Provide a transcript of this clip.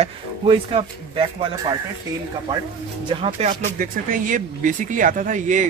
वो इसका बैक वाला पार्ट है, टेल का पार्ट, जहाँ पे आप लोग देख सकते हैं ये बेसिकली आता था, ये।